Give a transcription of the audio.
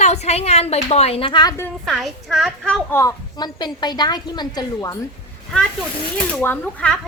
เราใช้งานบ่อยๆนะคะ ดึงสายชาร์จเข้าออกมันเป็นไปได้ที่มันจะหลวม ถ้าจุดนี้หลวมลูกค้า